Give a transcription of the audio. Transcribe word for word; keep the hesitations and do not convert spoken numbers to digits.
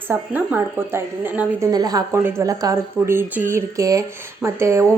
ಅಪ್ನ ಮಾಡ್ಕೋತಾ ಇದ್ದೀನಿ. ನಾವು ಇದನ್ನೆಲ್ಲ ಹಾಕ್ಕೊಂಡಿದ್ವಲ್ಲ, ಖಾರದ ಪುಡಿ, ಜೀರಿಗೆ ಮತ್ತು.